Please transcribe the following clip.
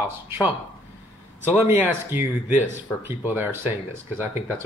Trump. So let me ask you this for people that are saying this, because I think that's